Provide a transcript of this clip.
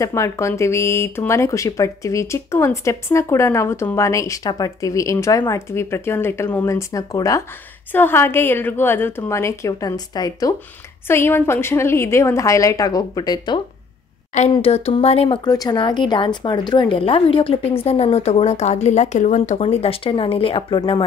ಮಾಡ್ಕೊತೀವಿ, ತುಂಬಾ ಖುಷಿ ಪಡ್ತೀವಿ. ಚಿಕ್ಕ ಒಂದು ಸ್ಟೆಪ್ಸ್ನ ಕೂಡ ನಾವು ತುಂಬಾ ಇಷ್ಟಪಡ್ತೀವಿ, ಎಂಜಾಯ್ ಮಾಡ್ತೀವಿ ಪ್ರತಿಯೊಂದು ಲಿಟಲ್ ಮೂಮೆಂಟ್ಸ್ನ ಕೂಡ. ಸೊ ಹಾಗೆ ಎಲ್ರಿಗೂ ಅದು ತುಂಬಾ ಕ್ಯೂಟ್ ಅನಿಸ್ತಾ ಇತ್ತು. ಸೊ ಈ ಒಂದು ಫಂಕ್ಷನಲ್ಲಿ ಇದೇ ಒಂದು ಹೈಲೈಟ್ ಆಗೋಗ್ಬಿಟ್ಟಿತ್ತು. ಆ್ಯಂಡ್ ತುಂಬಾ ಮಕ್ಕಳು ಚೆನ್ನಾಗಿ ಡ್ಯಾನ್ಸ್ ಮಾಡಿದ್ರು. ಆ್ಯಂಡ್ ಎಲ್ಲ ವೀಡಿಯೋ ಕ್ಲಿಪ್ಪಿಂಗ್ಸ್ನ ನಾನು ತೊಗೊಳಕ್ಕಾಗಲಿಲ್ಲ, ಕೆಲವೊಂದು ತೊಗೊಂಡಿದ್ದಷ್ಟೇ ನಾನಿಲ್ಲಿ ಅಪ್ಲೋಡ್ನ.